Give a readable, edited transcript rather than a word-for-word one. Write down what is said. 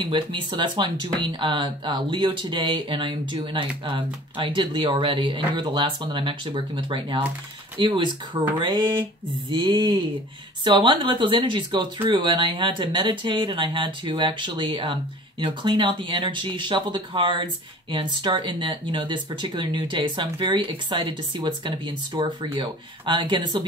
With me, so that's why I'm doing Leo today, and I did Leo already, and you're the last one that I'm actually working with right now. It was crazy. So I wanted to let those energies go through, and I had to meditate, and I had to actually, clean out the energy, shuffle the cards, and start in that, this particular new day. So I'm very excited to see what's going to be in store for you. Again, this will be